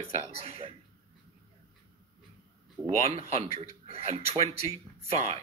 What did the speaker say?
Thousand then. 125.